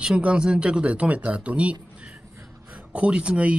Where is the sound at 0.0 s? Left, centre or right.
Centre.